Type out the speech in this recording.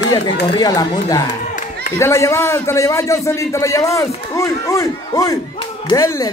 Que corría la munda. Y te lo llevas, Jocelyn, te lo llevas. Uy, uy, uy. Dele.